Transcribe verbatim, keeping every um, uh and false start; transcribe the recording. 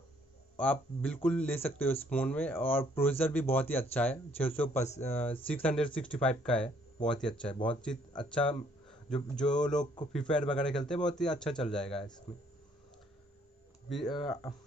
आप बिल्कुल ले सकते हो इस फ़ोन में। और प्रोसेसर भी बहुत ही अच्छा है, छः सौ six hundred sixty five का है, बहुत ही अच्छा है, बहुत ही अच्छा। जो जो लोग फ्री फायर वगैरह खेलते हैं बहुत ही अच्छा चल जाएगा इसमें।